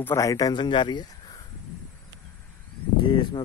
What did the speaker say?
ऊपर high tension जा रही है जी। इसमें।